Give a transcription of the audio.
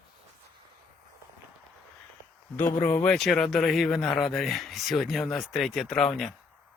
Доброго вечора, дорогі виноградарі. Сьогодні у нас 3 травня.